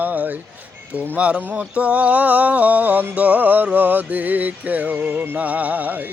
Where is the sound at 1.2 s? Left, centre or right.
Right.